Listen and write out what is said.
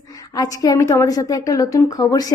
আজকে আমি তোমাদের সাথে একটা নতুন খবর।